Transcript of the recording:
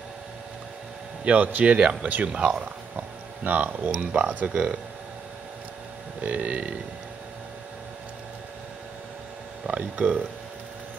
要接两个讯号啦，哦，那我们把这个，把一个。